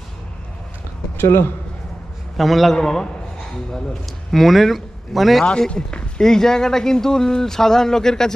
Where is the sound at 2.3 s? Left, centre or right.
Centre.